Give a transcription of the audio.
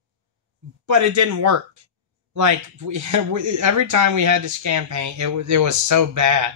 But it didn't work. Like, every time we had to scan paint, it was so bad.